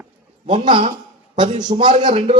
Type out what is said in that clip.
మొన్న సుమారుగా 2